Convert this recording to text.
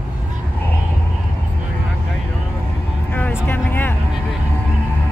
Oh, it's coming up.